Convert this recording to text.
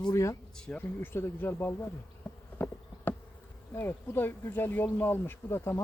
Buraya. Çünkü üstte de güzel bal var ya. Evet, bu da güzel yolunu almış. Bu da tamam.